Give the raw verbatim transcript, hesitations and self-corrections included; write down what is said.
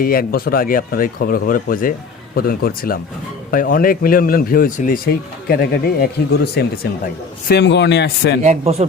এই এক বছর আগে আপনার এই খবর খবরে পৌঁছে প্রতিবেদন করছিলাম ভাই, অনেক million million view হয়েছিল। সেই ক্যাটাগরি একই গরু same to same ভাই। সেম গরু নিয়ে আসছেন। এক বছর।